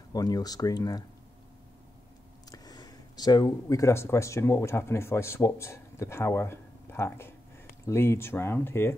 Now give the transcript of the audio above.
on your screen there. So we could ask the question, what would happen if I swapped the PowerPack leads round here?